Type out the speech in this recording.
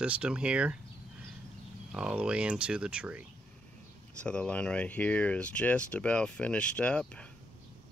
System here all the way into the tree. So the line right here is just about finished up.